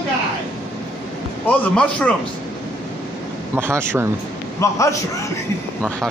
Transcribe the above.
Guy. Oh, the mushrooms. Mushroom. Mushroom.